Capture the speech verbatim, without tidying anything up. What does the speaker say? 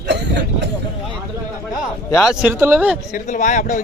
Yeah సిరుతలు? సిరుతలు bye అప్పుడే.